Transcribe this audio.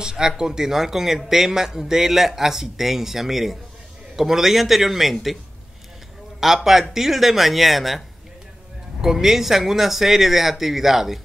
A continuar con el tema de la asistencia. Miren, como lo dije anteriormente, a partir de mañana comienzan una serie de actividades.